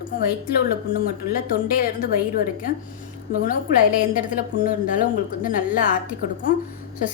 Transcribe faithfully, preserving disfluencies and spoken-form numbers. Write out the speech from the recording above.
வயிற்றில் உள்ள புண்ணு மட்டும் இல்லை, தொண்டையிலேருந்து வயிறு வரைக்கும் உங்கள் உணவு குழாயில் எந்த இடத்துல புண்ணு இருந்தாலும் உங்களுக்கு வந்து நல்லா ஆற்றி கொடுக்கும். ஸோ.